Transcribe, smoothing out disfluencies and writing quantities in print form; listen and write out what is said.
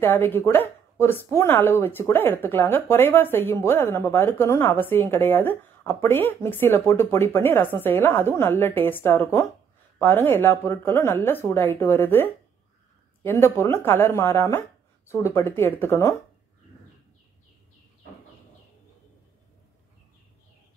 தேவைக்கு கூட ஒரு ஸ்பூன் அளவு வச்சு கூட எடுத்துக்கலாங்க. குறைவாக செய்யும்போது அதை நம்ம வறுக்கணும்னு அவசியம் கிடையாது. அப்படியே மிக்சியில் போட்டு பொடி பண்ணி ரசம் செய்யலாம். அதுவும் நல்ல டேஸ்ட்டாக இருக்கும். பாருங்கள், எல்லா பொருட்களும் நல்லா சூடாயிட்டு வருது. எந்த பொருளும் கலர் மாறாமல் சூடுபடுத்தி எடுத்துக்கணும்.